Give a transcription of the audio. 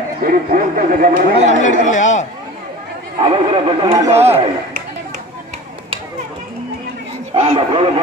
வெடி போட்டதுக்கு அப்புறம் அவசரப்பட்டு மாட்டாங்க. அந்த.